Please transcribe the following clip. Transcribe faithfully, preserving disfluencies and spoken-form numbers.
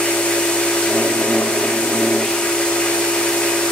(no speech)